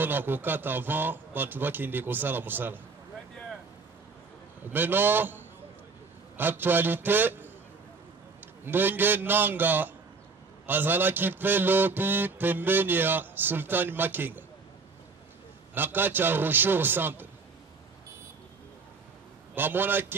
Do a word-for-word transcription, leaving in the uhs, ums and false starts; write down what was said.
Na kokata avant bato bakende kosala mosala. Maintenant, actualité, ndenge Nanga azalaki mpe lobi pembeni ya Sultani Makenga na kati ya Rutshuru centre, bamonaki.